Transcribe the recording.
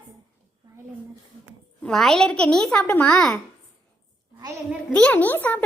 வாயில இருக்கு, நீ சாப்பிடுமா. தியா, நீ சாப்பிடு.